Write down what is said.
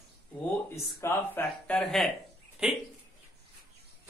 वो इसका फैक्टर है, ठीक।